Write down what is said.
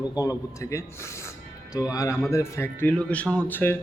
কমলাপুর থেকে। তো আর আমাদের ফ্যাক্টরি লোকেশন হচ্ছে।